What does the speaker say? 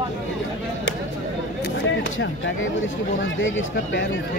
इससे पीछे हटा के एक बार इसकी बोरस देख, इसका पैर उठे।